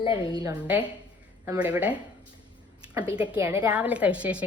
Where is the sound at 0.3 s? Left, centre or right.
Centre.